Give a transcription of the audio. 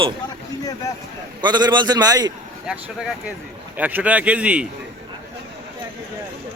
কত করে বলছেন ভাই? 100 টাকা কেজি। 100 টাকা কেজি।